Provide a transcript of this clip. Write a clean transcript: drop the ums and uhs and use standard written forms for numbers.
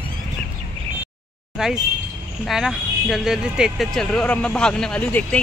Guys मैं ना जल्दी जल्दी तेज तेज चल रही हूँ और अब मैं भागने वाली हूँ, देखते हैं।